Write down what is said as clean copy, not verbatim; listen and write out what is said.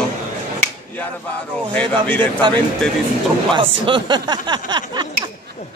Y Álvaro Ojeda directamente de un trompazo.